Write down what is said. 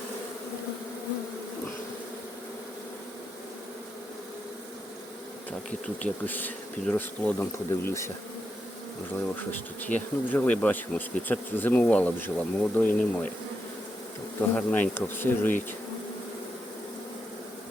Так, і тут якось під розплодом подивлюся. Можливо, щось тут є. Ну, бджоли бачимо, скільки. Це зимувала бджола, молодої немає. Тобто гарненько всижують.